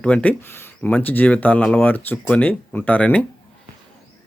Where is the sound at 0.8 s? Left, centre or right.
Left.